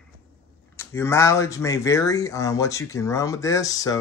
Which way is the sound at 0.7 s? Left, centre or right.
Centre.